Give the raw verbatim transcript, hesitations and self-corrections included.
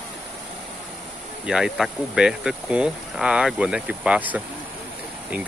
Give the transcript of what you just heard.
E aí tá coberta com a água, né, que passa em